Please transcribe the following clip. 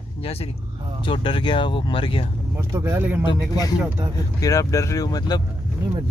जयश्री, हाँ। जो डर गया वो मर गया। मर तो गया, लेकिन मरने के बाद क्या होता है फिर? फिर आप डर रहे हो मतलब? नहीं, मैं।